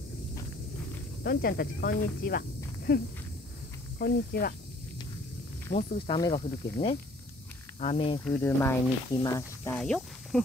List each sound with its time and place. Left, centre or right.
1.2 s speech: left
4.0 s speech: left
5.7 s speech: left
8.4 s speech: centre
9.8 s speech: centre